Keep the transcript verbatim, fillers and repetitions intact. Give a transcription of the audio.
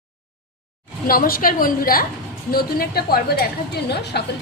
নমস্কার বন্ধুরা, নতুন একটা পর্ব দেখার জন্য সকলকে।